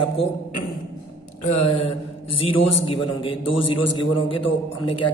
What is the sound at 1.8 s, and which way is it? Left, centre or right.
Mantra, centre.